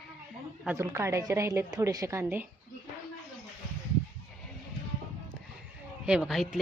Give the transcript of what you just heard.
अजून काढायचे राहिलेत थोडेसे कांदे. हे बघा, इथले.